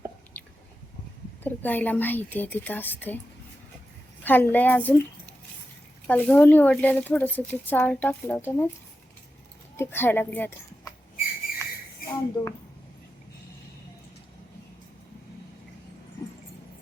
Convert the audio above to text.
तर गायला माहिती आहे तिथं असते. खाल्लंय अजून. काल गहू निवडलेलं थोडंसं, ते चाळ टाकलं होतं ना, ते खायला लागले आता तांदूळ.